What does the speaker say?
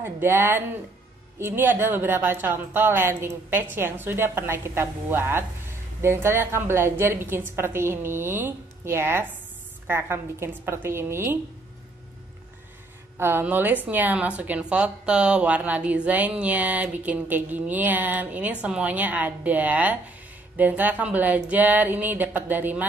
Dan ini adalah beberapa contoh landing page yang sudah pernah kita buat. Dan kalian akan belajar bikin seperti ini. Yes, kalian akan bikin seperti ini. Nulisnya, masukin foto, warna desainnya, bikin kayak ginian. Ini semuanya ada. Dan kalian akan belajar ini dapat dari mana.